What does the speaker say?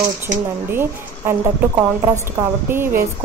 వచ్చిందండి. And that contrast కాబట్టి వేసుకో.